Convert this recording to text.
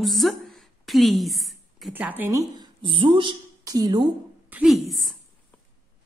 Please. قالت لي اعطيني 2 كيلو please.